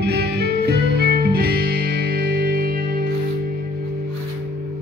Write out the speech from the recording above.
(no speech)